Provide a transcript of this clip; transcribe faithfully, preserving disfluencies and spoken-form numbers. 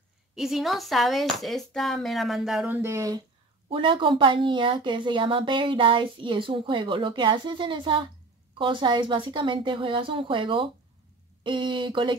Y si no sabes, esta me la mandaron de una compañía que se llama Berry Dice y es un juego. Lo que haces en esa cosa es básicamente juegas un juego y colectas.